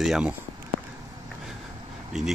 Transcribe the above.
Vediamo.